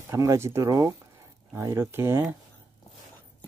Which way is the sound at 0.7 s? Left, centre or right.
Right.